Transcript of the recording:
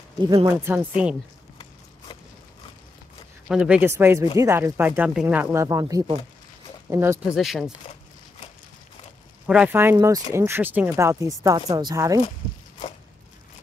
even when it's unseen. One of the biggest ways we do that is by dumping that love on people in those positions. What I find most interesting about these thoughts I was having